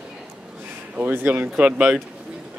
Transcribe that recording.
Oh, he's gone in crud mode.